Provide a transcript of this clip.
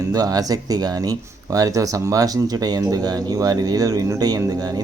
ఆసక్తి గాని, వారితో సంభాషించుట యందు గాని, వారి లీలలు వినుట యందు గాని.